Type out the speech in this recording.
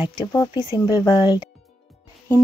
Back to Poppy Simple World.